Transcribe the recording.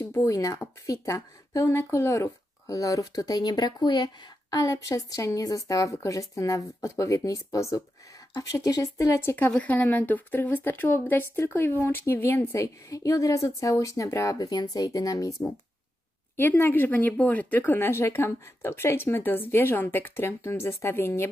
Bujna, obfita, pełna kolorów. Kolorów tutaj nie brakuje, ale przestrzeń nie została wykorzystana w odpowiedni sposób. A przecież jest tyle ciekawych elementów, których wystarczyłoby dać tylko i wyłącznie więcej i od razu całość nabrałaby więcej dynamizmu. Jednak, żeby nie było, że tylko narzekam, to przejdźmy do zwierzątek, którym w tym zestawie nie